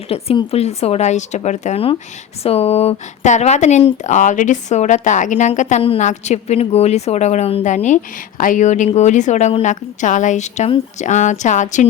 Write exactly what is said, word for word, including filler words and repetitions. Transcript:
Simple soda ఇష్టపడతాను. So తర్వాత నేను ఆల్రెడీ సోడా తాగినాక తను నాకు చెప్పిన గోలీ సోడా కూడా ఉందని. అయ్యో, నేను గోలీ సోడా కూడా నాకు చాలా ఇష్టం. చా చిన్న.